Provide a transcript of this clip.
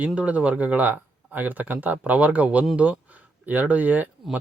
ಹಿಂದುಳಿದ ವರ್ಗಗಳ ಆಗಿರ್ತಕ್ಕಂಥ ಪ್ರವರ್ಗ 1, 2A.